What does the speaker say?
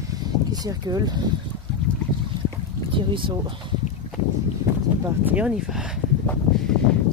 Qui circule. Petit ruisseau. C'est parti, on y va.